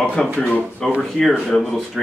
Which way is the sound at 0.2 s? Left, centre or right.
Centre.